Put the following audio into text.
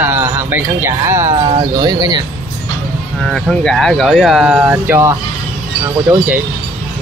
Hàng bên khán giả gửi cả nhà, khán giả gửi cho cô chú anh chị.